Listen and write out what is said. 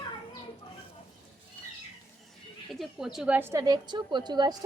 এই যে কচু গাছটা দেখছো, কচু গাছটা।